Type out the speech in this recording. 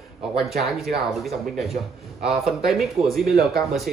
Hoành tráng như thế nào với cái dòng mic này chưa? Phần tay mic của JBL KMC.